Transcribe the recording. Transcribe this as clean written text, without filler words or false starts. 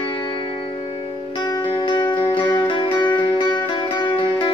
(no speech)